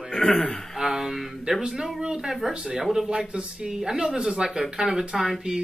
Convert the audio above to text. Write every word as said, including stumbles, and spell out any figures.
Um, there was no real diversity. I would have liked to see. I know this is like a kind of a timepiece.